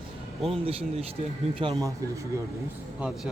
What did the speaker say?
Onun dışında işte Hünkar Mahfili şu gördüğünüz padişah.